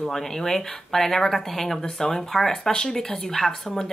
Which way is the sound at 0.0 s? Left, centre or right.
Centre.